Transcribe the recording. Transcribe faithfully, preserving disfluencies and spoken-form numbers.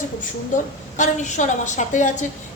খুব সুন্দর, কারণ ঈশ্বর আমার সাথে আছে।